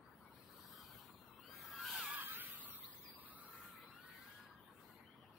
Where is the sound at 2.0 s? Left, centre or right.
Right.